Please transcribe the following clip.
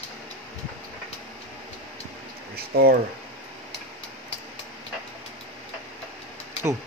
Restore. Oh.